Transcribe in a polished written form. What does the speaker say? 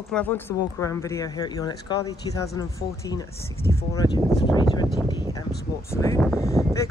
Welcome everyone to the walk around video here at Your Next Car, the 2014 64 Reg 320d M Sport Saloon. Vehicle.